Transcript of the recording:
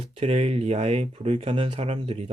오스트레일리아에 불을 켜는 사람들이다.